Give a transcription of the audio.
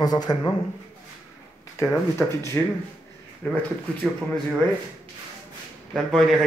Entraînements. Tout est là, le tapis de gym, le mètre de couture pour mesurer. L'Alban il est.